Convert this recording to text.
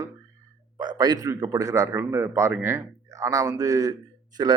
பயிற்றுவிக்கப்படுகிறார்கள்னு பாருங்கள். ஆனால் வந்து சில